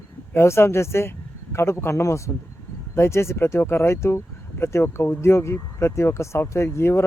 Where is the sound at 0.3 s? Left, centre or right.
Left.